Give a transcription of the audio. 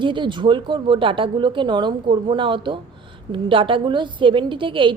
যেহেতু ঝোল করব, ডাঁটাগুলোকে নরম করব না অত। ডাঁটাগুলো 70 থেকে